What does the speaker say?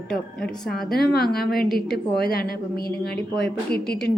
കേട്ടോ. ഒരു സാധനം വാങ്ങാൻ വേണ്ടിയിട്ട് പോയതാണ്. അപ്പോൾ മീനങ്ങാടി പോയപ്പോൾ കിട്ടിയിട്ടുണ്ട്.